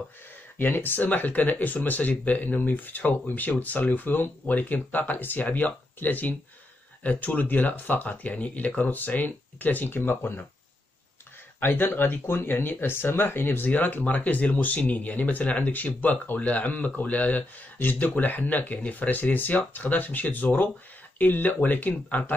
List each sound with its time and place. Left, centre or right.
0.6 s speech: left
11.6 s speech: left
13.7 s speech: left